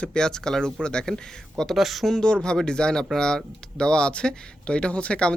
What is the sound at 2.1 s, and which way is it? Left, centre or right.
Speech, left.